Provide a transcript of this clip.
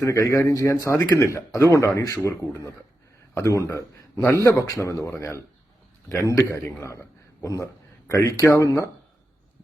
കൈകാര്യം ചെയ്യാൻ സാധിക്കുന്നില്ല. അതുകൊണ്ടാണ് ഈ ഷുഗർ കൂടുന്നത്. അതുകൊണ്ട് നല്ല ഭക്ഷണം എന്ന് പറഞ്ഞാൽ രണ്ട് കാര്യങ്ങളാണ്. ഒന്ന്, കഴിക്കാവുന്ന